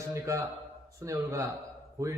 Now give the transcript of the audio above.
안녕하십니까. 순회올가 고1.